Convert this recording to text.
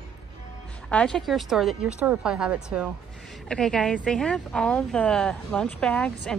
I check your store. Your store would probably have it too. Okay, guys, they have all the lunch bags and